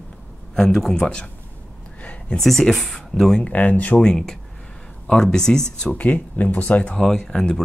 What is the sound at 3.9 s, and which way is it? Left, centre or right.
Speech, centre.